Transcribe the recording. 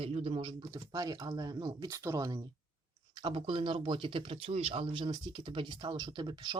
Люди можуть бути в парі, але, ну, відсторонені. Або коли на роботі ти працюєш, але вже настільки тебе дістало, що ти би пішов.